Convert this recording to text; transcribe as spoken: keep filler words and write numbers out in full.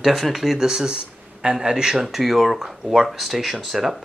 Definitely this is an addition to your workstation setup.